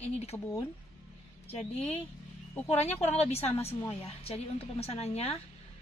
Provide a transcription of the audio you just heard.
Ini di kebun. Jadi ukurannya kurang lebih sama semua ya. Jadi untuk pemesanannya